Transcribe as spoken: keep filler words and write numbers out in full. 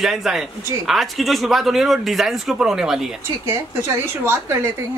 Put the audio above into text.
Design आए हैं। जी। आज की जो शुरुआत होनी है वो डिजाइन के ऊपर होने वाली है। ठीक है, तो चलिए शुरुआत कर लेते हैं।